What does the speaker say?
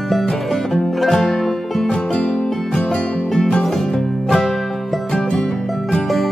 (no speech)